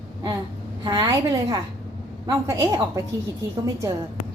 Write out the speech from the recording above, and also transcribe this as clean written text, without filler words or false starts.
หายไปเลยค่ะ แม่ออมก็เอ๊ะออกไปทีกี่ทีก็ไม่เจอ